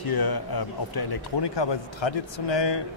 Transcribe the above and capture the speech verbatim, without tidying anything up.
Hier ähm, auf der Electronica, aber traditionell.